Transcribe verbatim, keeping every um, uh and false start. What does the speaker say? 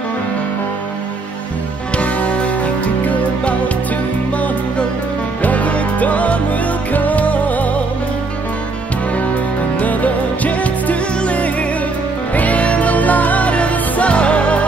I think about tomorrow, another dawn will come, another chance to live in the light of the sun.